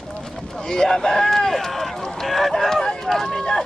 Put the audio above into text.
Iya, me.